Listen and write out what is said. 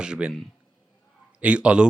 আসবেন। এই।